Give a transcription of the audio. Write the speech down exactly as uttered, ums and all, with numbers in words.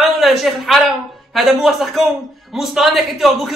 ولا يا شيخ الحارة؟ هذا مو وسخكم، مو سطانك انت وابوك.